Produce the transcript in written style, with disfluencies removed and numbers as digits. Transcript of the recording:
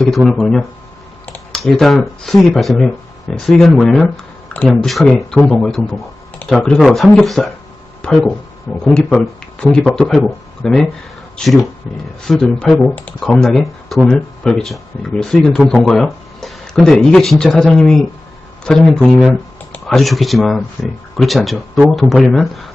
어떻게 돈을 버느냐? 일단 수익이 발생을 해요. 수익은 뭐냐면 그냥 무식하게 돈 번 거예요. 돈 번 거. 자, 그래서 삼겹살 팔고, 공깃밥도 팔고, 그 다음에 주류, 술도 좀 팔고, 겁나게 돈을 벌겠죠. 그리고 수익은 돈 번 거예요. 근데 이게 진짜 사장님 돈이면 아주 좋겠지만, 그렇지 않죠. 또 돈 벌려면